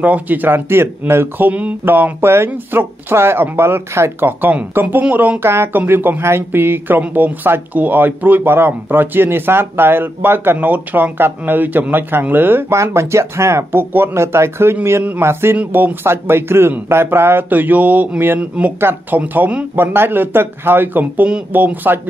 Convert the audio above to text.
រុះជាច្រើនទៀតនៅឃុំដងពែង ស្រុកស្រែអំបិល ខេត្តកោះកុង កំពុងរងការគំរាមកំហែងពីក្រុមបូមខ្សាច់គួរឲ្យព្រួយបារម្ភ។ ប្រជានេសាទដែលបើកកាណូតឆ្លងកាត់នៅចំណុចខាងលើបានបញ្ជាក់ថា ពួកគាត់នៅតែឃើញមានម៉ាស៊ីនបូមខ្សាច់3គ្រឿងដែលប្រើទុយោមានមុខកាត់ធំៗបណ្ដែតលើទឹក ហើយកំពុងបូមខ្សាច់។